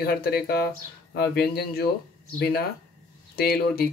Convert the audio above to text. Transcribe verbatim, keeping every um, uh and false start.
हर तरह का व्यंजन जो बिना तेल और घी।